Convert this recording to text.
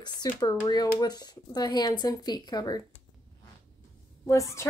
Super real with the hands and feet covered. Let's turn.